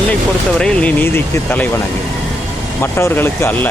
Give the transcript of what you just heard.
என்னை பொறுத்தவரையில் நீ நீதிக்கு தலைவணங்கு, மற்றவர்களுக்கு அல்ல.